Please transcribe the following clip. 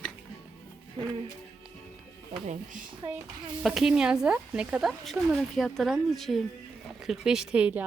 O renk. Koyu pembe. Bakayım Yaza. Ne kadarmış onların fiyatları anneciğim? 45 TL.